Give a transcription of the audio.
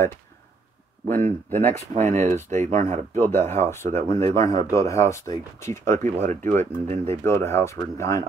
when the next plan is they learn how to build that house, so that when they learn how to build a house, they teach other people how to do it, and then they build a house for 9